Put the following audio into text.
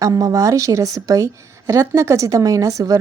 అమ్మవారి శిరస్సుపై రత్నఖచితమైన సువర్ణ.